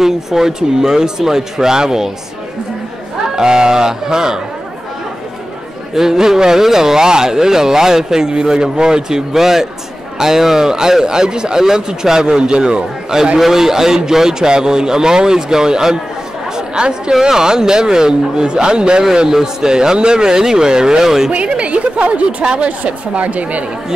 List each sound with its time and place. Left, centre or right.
0.0 s speech: centre
3.3 s speech: right
5.9 s speech: centre
9.3 s a man's voice: centre; by 12.8 s right
13.4 s a man's voice: centre; by 19.0 s right
19.2 s speech: centre
21.3 s a woman's voice: right
22.8 s a woman's voice: right